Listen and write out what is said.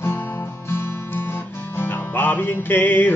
Now Bobby and Kate.